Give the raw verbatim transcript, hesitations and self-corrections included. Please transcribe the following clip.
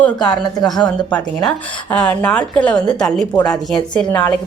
ஒரு காரணத்துக்காக வந்து பார்த்திங்கன்னா நாட்களை வந்து தள்ளி போடாதீங்க. சரி, நாளைக்கு.